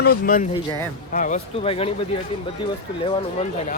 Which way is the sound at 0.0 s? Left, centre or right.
Left.